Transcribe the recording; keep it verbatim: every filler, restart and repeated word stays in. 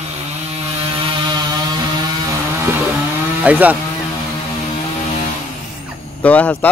Ahí está. Todas esas